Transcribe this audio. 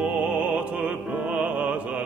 Bas.